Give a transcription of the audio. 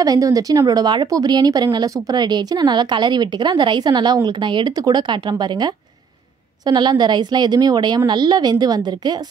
வெந்து வந்துருச்சு. நம்மளோட வாழைப்பூ பிரியாணி பாருங்க நல்லா சூப்பராக ரெடி ஆயிடுச்சு. நான் நல்லா கலரி விட்டுக்கிறேன். அந்த ரைஸை நல்லா உங்களுக்கு நான் எடுத்து கூட காட்டுறேன் பாருங்க. ஸோ நல்லா அந்த ரைஸ்லாம் எதுவுமே உடையாமல் நல்லா வெந்து வந்திருக்கு.